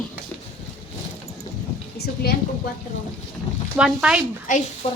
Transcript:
Isuklian ko 4. 1.5. Ay, 4.